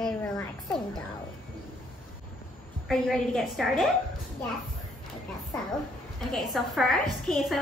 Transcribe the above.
Very relaxing though. Are you ready to get started? Yes, I guess so. Okay, so first, can you explain